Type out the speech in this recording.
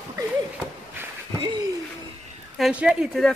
And she eat it.